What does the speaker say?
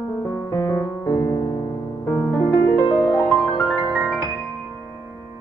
(no speech)